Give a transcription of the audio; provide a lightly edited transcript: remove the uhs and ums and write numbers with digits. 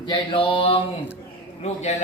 ยายรอง ลูกยาย